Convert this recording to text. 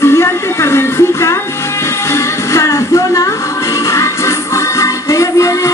Estudiante Carmencita Tarazona. Ella viene.